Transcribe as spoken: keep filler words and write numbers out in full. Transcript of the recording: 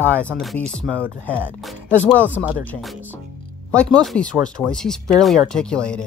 Eyes on the Beast Mode head, as well as some other changes. Like most Beast Wars toys, he's fairly articulated.